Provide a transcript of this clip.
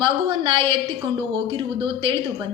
ಮಗುವನ್ನ ಎತ್ತಿಕೊಂಡು ಹೋಗಿರುವುದು ತಿಳಿದು ಬಂದಿದೆ.